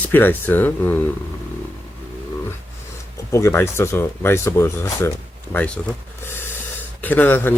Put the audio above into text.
Crispy rice. 겉보기에 맛있어 보여서 샀어요. 맛있어서. 캐나다산.